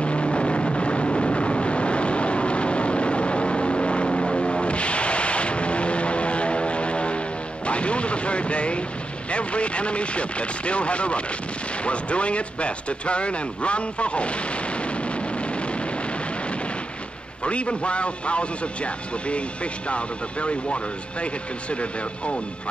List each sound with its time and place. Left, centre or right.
0.0 s vehicle: left
9.3 s a man's voice: left
17.4 s a man's voice: left